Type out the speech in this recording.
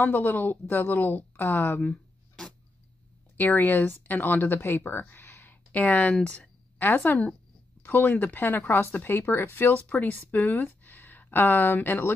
The little areas and onto the paper. And as I'm pulling the pen across the paper, it feels pretty smooth, and it looks